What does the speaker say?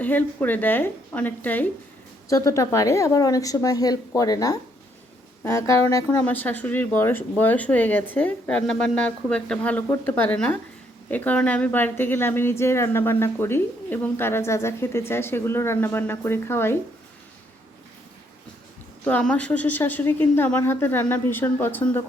Help করে দেয় অনেকটাই, যতটা পারে। আবার অনেক সময় হেল্প করে না, কারণ এখন আমার শাশুড়ির বয়স বয়স হয়ে গেছে, রান্নাবান্না খুব একটা ভালো করতে পারে না। এ কারণে আমি বাড়িতে গেলে আমি নিজেই রান্নাবান্না করি এবং তারা যা যা খেতে চায় সেগুলো রান্নাবান্না করে খাওয়াই। তো আমার শ্বশুর শাশুড়ি কিন্তু আমার হাতের রান্না ভীষণ পছন্দ।